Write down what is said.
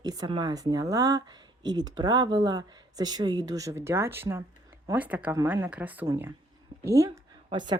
І сама зняла, і відправила, за що їй дуже вдячна. Ось така в мене красуня. І ось ця.